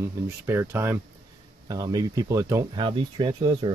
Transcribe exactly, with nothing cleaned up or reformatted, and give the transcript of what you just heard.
In your spare time. Uh, maybe people that don't have these tarantulas or